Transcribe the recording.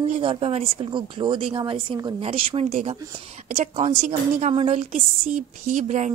तौर पे हमारी स्किन को ग्लो देगा, हमारी स्किन को नरिशमेंट देगा। अच्छा, कौन सी कंपनी का आमंड ऑयल? किसी भी ब्रांड।